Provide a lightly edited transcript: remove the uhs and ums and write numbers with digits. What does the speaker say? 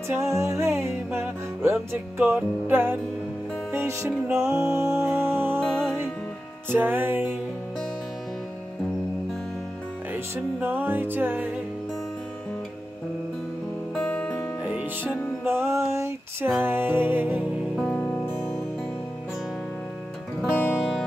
เธอให้มาเริ่มจะกดดัน ให้ฉันน้อยใจ ให้ฉันน้อยใจ ให้ฉันน้อยใจ